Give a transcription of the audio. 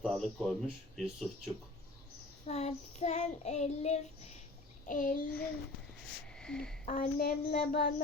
Anahtarlık koymuş Yusufçuk. Zaten Elif annemle bana.